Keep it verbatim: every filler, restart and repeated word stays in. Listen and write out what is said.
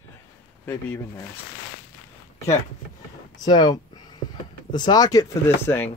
Maybe even there. Okay, so the socket for this thing.